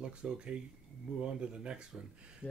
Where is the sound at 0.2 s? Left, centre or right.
Right.